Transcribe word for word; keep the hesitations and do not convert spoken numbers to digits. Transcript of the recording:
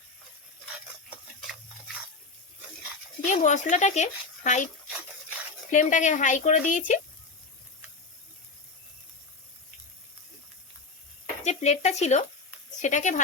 দিয়ে মশলাটাকে হাই ফ্লেমটাকে হাই করে দিয়েছি। যে প্লেটটা ছিল সেটাকে।